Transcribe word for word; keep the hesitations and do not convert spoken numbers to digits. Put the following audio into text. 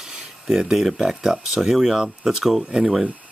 their data backed up. So here we are. Let's go anyway.